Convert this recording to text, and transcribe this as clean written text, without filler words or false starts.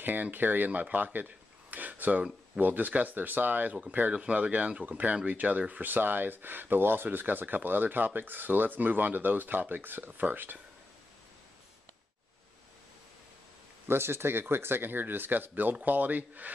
Can carry in my pocket. So we'll discuss their size, we'll compare them to some other guns, we'll compare them to each other for size, but we'll also discuss a couple other topics. So let's move on to those topics first. Let's just take a quick second here to discuss build quality.